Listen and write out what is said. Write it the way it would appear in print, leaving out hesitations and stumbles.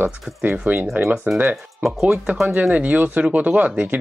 がつくっていう風になりますんで、こういった感じでね、利用することができる。